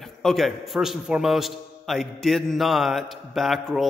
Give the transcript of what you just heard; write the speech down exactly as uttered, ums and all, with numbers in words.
Okay, first and foremost, I did not back roll.